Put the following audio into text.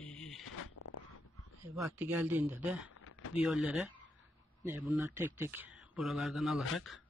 Vakti geldiğinde de viyollere bunları tek tek buralardan alarak.